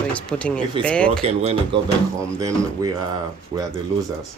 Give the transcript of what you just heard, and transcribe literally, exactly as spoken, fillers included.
So he's putting it If it's back. Broken when we go back home, then we are we are the losers.